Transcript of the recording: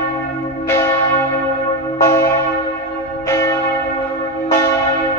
(no speech)